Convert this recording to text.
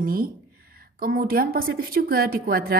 Kemudian positif juga di kuadran.